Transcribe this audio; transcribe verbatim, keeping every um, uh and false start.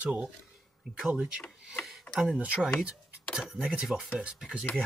Taught in college and in the trade, take the negative off first, because if you